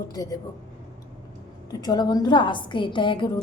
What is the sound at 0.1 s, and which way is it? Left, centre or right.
Speech, centre.